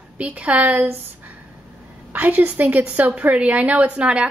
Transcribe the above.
because I just think it's so pretty. I know it's not